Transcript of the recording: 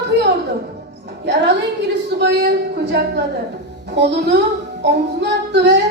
Bakıyorduk. Yaralı İngiliz subayı kucakladı. Kolunu omzuna attı ve